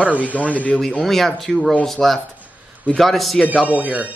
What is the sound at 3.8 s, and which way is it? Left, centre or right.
Speech, right.